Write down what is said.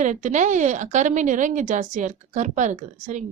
நிறத்தின கருமை நிறம் இங்கே ஜாஸ்தியாக இருக்குது, கருப்பாக இருக்குது. சரிங்களா?